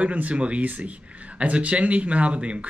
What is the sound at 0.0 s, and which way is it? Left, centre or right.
Speech, right.